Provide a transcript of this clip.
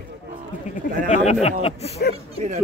Deine arme Frau.